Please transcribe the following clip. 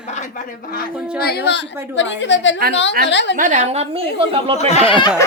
บ้านบ้านในบ้าน คนช่วย ไป ไปด้วย วันนี้จะไปเป็นลูกน้องเขาได้วัน มาดามครับมีคนขับรถไปครับ